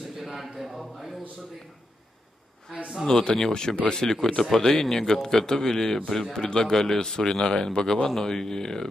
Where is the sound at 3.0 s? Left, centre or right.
Centre.